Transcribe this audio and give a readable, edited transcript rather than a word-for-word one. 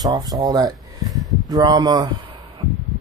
All that drama.